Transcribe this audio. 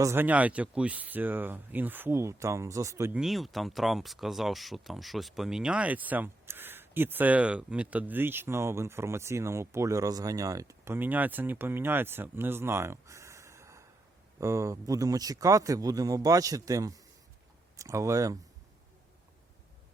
Розганяють якусь інфу там за 100 днів, там Трамп сказав, що там щось поміняється. І це методично в інформаційному полі розганяють. Поміняється, не поміняється, не знаю. Будемо чекати, будемо бачити. Але.